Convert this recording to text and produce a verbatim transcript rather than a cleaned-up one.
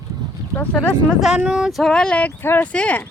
તો સરસ મજાનું જોવાલાયક સ્થળ છે.